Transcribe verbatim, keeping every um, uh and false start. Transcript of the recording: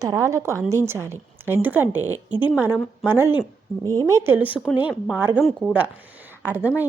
తరాలకు అందించాలి. ఎందుకంటే ఇది మనం మనల్ని మేమే తెలుసుకునే మార్గం కూడా. అర్థమై.